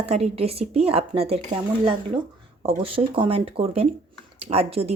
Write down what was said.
কারির recipe আপনাদের কেমন লাগলো অবশ্যই কমেন্ট করবেন। আর যদি